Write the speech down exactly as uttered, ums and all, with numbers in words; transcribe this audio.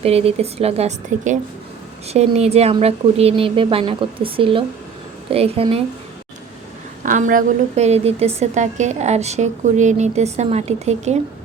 পেরে দিতেছিল গাছ থেকে। সে নিজে আমরা কুড়িয়ে নেবে বায়না করতেছিল। তো এখানে আমড়াগুলো পেরে দিতেছে তাকে, আর সে কুড়িয়ে নিতেছে মাটি থেকে।